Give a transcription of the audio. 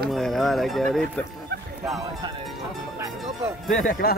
Vamos a grabar aquí ahorita.